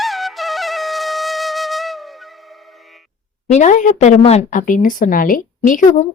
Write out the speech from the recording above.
விநாயகப் பெருமான் அப்படின்னு சொன்னாலே மிகவும்